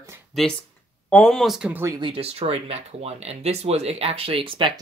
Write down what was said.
This almost completely destroyed Mecha 1, and this was actually expected.